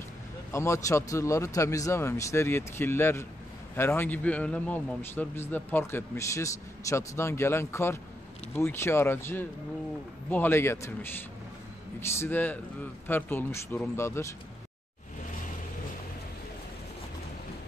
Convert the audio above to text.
Ama çatıları temizlememişler. Yetkililer herhangi bir önlem almamışlar. Biz de park etmişiz. Çatıdan gelen kar bu iki aracı bu hale getirmiş. İkisi de pert olmuş durumdadır.